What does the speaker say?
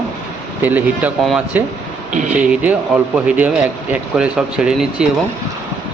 তেলে হিটটা কম আছে, সেই হিটে অল্প হিটে আমি এক এক করে সব ছেড়ে নিচ্ছি এবং।